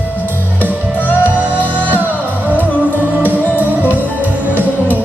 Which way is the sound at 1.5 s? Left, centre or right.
Left.